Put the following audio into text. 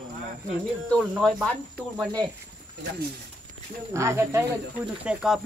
នេះមានទូលណយបានទូលមកនេះ នឹងហើយតែគួយនឹងតែក។